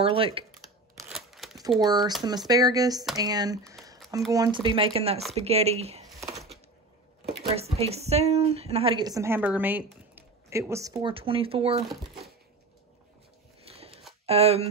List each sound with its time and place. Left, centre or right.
0.0 s a sound: centre
1.1 s crumpling: centre
1.8 s a woman's voice: centre
7.4 s a woman's voice: right
13.7 s a sound: right
14.2 s speech: right